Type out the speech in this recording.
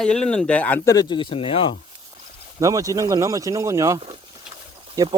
열렸는데 안 떨어지고 있었네요. 넘어지는 건 넘어지는군요.